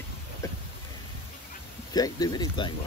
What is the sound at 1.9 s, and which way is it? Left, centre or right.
Speech, centre.